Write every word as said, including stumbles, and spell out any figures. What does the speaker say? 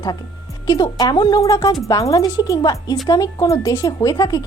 থাকে। কিন্তু এমন নোংরা কাজ বাংলাদেশি কিংবা ইসলামিক কোনো দেশে হয়ে থাকে।